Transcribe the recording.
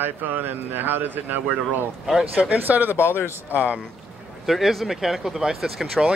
iPhone, and how does it know where to roll? All right, so inside of the ball, there is a mechanical device that's controlling.